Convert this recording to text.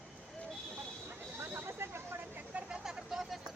మా సమస్యలు చెప్పుకోవడానికి ఎక్కడికి వెళ్తే అక్కడ తోసేస్తున్నారు.